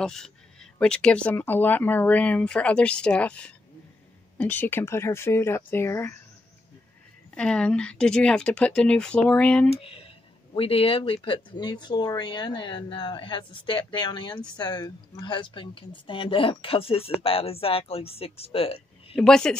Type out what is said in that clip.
Which gives them a lot more room for other stuff. And she can put her food up there. And did you have to put the new floor in? We did. We put the new floor in, and it has a step down in so my husband can stand up because this is about exactly 6 foot. Was it